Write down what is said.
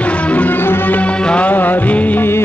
तारीख।